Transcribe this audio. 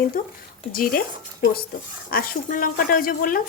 কিন্তু জিরে পোস্ত। আর শুকনো লঙ্কাটা ওই যে বললাম।